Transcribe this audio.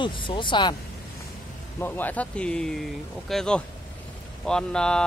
Số sàn. Nội ngoại thất thì ok rồi. Còn.